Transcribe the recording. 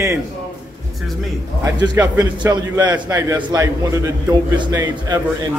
Tis me. I just got finished telling you last night that's like one of the dopest names ever in